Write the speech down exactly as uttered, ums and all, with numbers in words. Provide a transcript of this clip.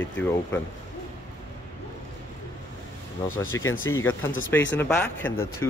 They do open. And also, as you can see, you got tons of space in the back and the two